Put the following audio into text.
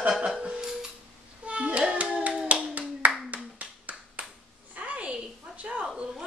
Yay! Hey, watch out, little one.